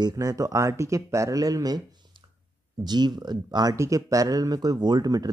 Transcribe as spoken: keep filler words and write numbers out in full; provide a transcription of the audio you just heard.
देखना है। तो आर टी के पैरेलल में जी आर टी के पैरेलल में कोई वोल्ट मीटर।